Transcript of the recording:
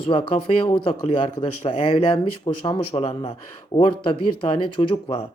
Var. Kafaya o takılıyor arkadaşlar. Evlenmiş, boşanmış olanlar. Ortada bir tane çocuk var.